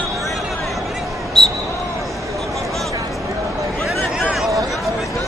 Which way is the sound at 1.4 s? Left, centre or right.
Centre.